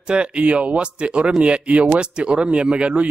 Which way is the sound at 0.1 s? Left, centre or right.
Right.